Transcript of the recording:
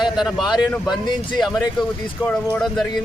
తన భార్యను బంధించి అమెరికాకు తీసుకోవడం జరిగింది.